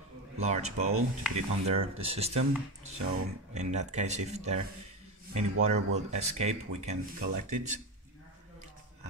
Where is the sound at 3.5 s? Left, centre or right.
Centre.